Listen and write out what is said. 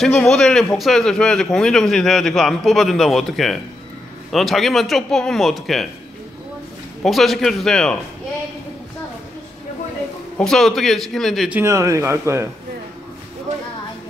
친구 모델링 복사해서 줘야지. 공유정신이 돼야지. 그거 안 뽑아준다면 어떡해? 자기만 쪽 뽑으면 어떡해? 복사시켜주세요. 예, 근데 복사를 어떻게 시켜요? 복사 어떻게 시키는지 진현이가 알 거예요. 네.